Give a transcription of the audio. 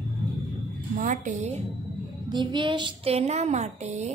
માટે દિવ્યેશ તેના માટે.